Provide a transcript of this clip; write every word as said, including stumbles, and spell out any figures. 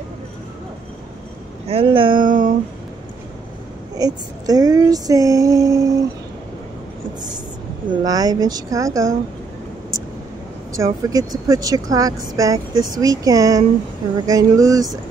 Hello. It's Thursday. It's live in Chicago. Don't forget to put your clocks back this weekend, or we're going to lose.